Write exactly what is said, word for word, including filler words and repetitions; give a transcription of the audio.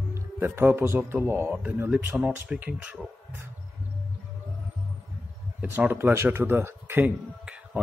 the purpose of the Lord, then your lips are not speaking truth. It's not a pleasure to the king.